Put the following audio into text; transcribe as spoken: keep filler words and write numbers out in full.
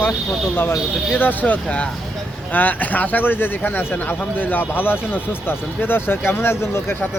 রহমতুল্লাহ বারকাতুহু। প্রিয় দর্শক, আহ, আশা করি যে যেখানে আছেন আলহামদুলিল্লাহ ভালো আছেন ও সুস্থ আছেন। প্রিয় দর্শক, এমন একজন লোকের সাথে।